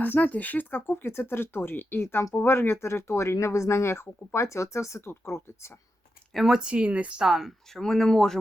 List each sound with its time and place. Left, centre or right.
0.0 s speech: left
6.3 s speech: centre
7.3 s speech: centre
7.7 s speech: centre